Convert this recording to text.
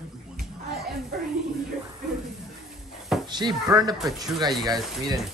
I am burning your food. She burned the pechuga, you guys. Miren.